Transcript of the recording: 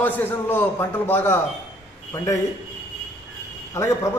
సీజన్లో పంటలు బాగా పండాయి. అలాగే ప్రభుత్వ.